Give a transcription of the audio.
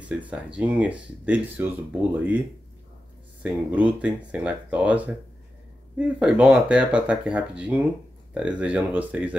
De sardinha, esse delicioso bolo aí, sem glúten, sem lactose. E foi bom até para estar aqui rapidinho. Tá desejando vocês.